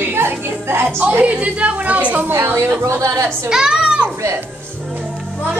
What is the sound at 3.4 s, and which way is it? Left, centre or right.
Speech, centre.